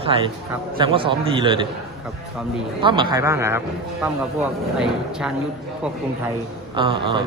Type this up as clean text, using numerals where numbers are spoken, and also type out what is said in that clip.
ใคร ครับ แสดงว่าซ้อมดีเลยดิ ครับซ้อมดีครับ ปั้มกับใครบ้างอะครับ ปั้มกับพวกไอ้ชาญยุทธพวกกรุงไทย อ่า